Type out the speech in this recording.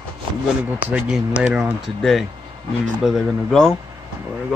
We're gonna go to the game later on today. Me and my brother are gonna go. We're gonna go.